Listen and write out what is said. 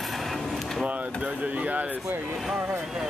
Come on, Jojo, you got it. Square. All right.